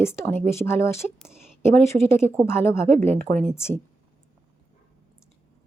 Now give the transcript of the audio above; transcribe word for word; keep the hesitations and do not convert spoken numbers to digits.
Test অনেক বেশি ভালো আসে। এবারে সুজিটাকে খুব ভালোভাবে ব্লেন্ড করে নিচ্ছি।